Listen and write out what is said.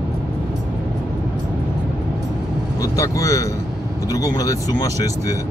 Вот такое, по-другому назвать, сумасшествие.